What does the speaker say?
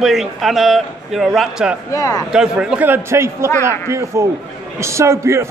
And you're a raptor. Yeah. Go for it. Look at them teeth. Look at that. Beautiful. You're so beautiful.